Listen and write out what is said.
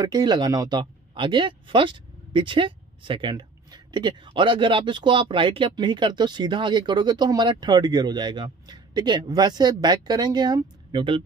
करके ही लगाना होता, आगे फर्स्ट पीछे सेकंड, ठीक है। और अगर आप इसको आप राइट लेफ्ट नहीं करते हो, सीधा आगे करोगे तो हमारा थर्ड गियर हो जाएगा, ठीक है। वैसे बैक करेंगे हम, न्यूट्रल।